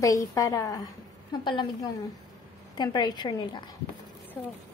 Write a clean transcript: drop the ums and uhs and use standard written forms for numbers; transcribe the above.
Way para mapalamig yung temperature nila. So,